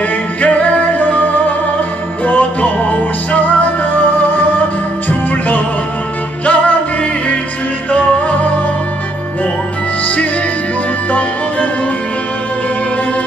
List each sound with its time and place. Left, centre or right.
0.4 s music: left
6.4 s music: left
11.1 s music: left